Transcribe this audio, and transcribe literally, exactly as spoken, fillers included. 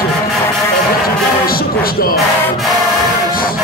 Of legendary superstar.